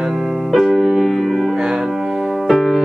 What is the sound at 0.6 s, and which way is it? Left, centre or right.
Music, centre.